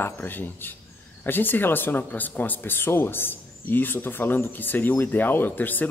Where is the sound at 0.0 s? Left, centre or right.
Left.